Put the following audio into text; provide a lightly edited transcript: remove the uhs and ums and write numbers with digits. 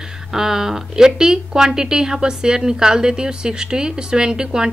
80 quantity यहाँ पर share निकाल देती हूँ, 60 70 क्वांटिटी।